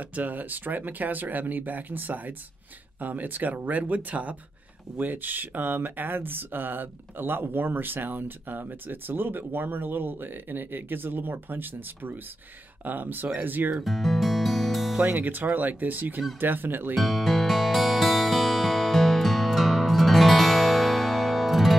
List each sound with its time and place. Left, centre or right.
0.0 s speech: right
13.8 s music: centre
15.0 s speech: right
16.9 s music: centre